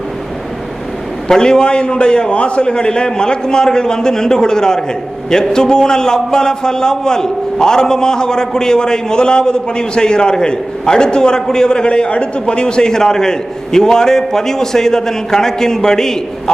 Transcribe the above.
பள்ளிவாயிலுடைய வாசல்களிலே மலக்குமார்கள் வந்து நின்று கொள்கிறார்கள். யக்துபூனல் அவ்வல ஃபல் அவ்வல், ஆரம்பமாக வரக்கூடியவரை முதலாவது பதிவு செய்கிறார்கள், அடுத்து வரக்கூடியவர்களை அடுத்து பதிவு செய்கிறார்கள். இவ்வாறே பதிவு செய்ததன் கணக்கின்படி.